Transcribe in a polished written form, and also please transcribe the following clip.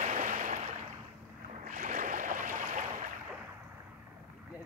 (no speech)